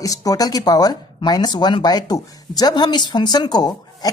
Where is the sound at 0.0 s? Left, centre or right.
Left.